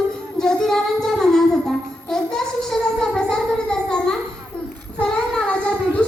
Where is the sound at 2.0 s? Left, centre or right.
Centre.